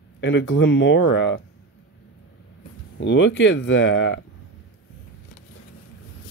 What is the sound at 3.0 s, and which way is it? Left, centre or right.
Speech, left.